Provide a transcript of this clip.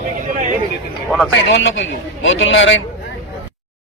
कोणाचं? दोन नको घेऊ भाऊ, तुला नारायण.